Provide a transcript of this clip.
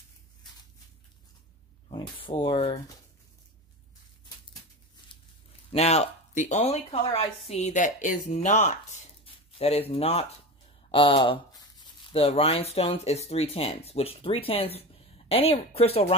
24. Now, the only color I see that is not the rhinestones is 310s, which 310s, any crystal.